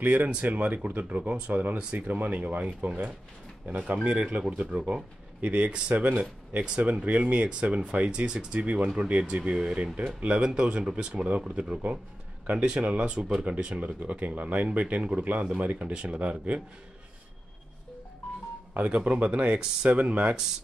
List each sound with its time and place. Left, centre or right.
0.0 s speech: right
3.6 s speech: right
13.7 s speech: right
18.8 s speech: right